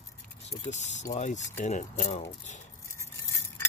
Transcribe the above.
So this slides in and out.